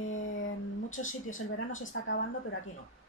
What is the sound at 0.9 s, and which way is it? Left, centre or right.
Speech, left.